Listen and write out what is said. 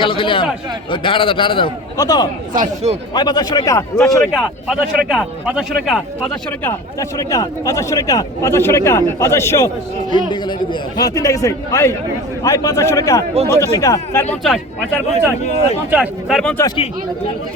গেল। কত? 400। আয় 500 টাকা, 400 টাকা, 500 টাকা, 500 টাকা, 500 টাকা, 500 টাকা, 400 টাকা, 500 টাকা, 500 টাকা, 500। হ্যাঁ, তিনটা গেছে। আয় আয় 500 টাকা, 50 টাকা, 450, 450, 450, 450 কি?